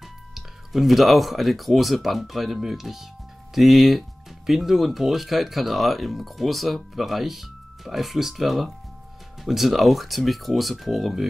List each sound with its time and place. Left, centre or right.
0.3 s speech: centre